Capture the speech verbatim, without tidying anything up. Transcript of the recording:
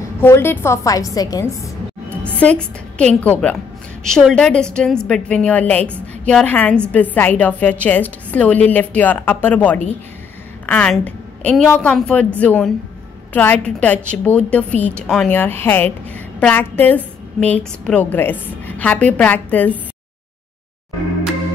Hold it for five seconds. Sixth, King Cobra. Shoulder distance between your legs, your hands beside of your chest. Slowly lift your upper body and in your comfort zone, try to touch both the feet on your head. Practice makes progress. Happy practice.